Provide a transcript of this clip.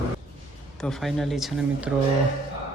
તો ફાઇનલી છે ને મિત્રો.